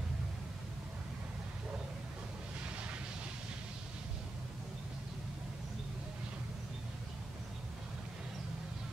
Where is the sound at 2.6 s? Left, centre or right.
Right.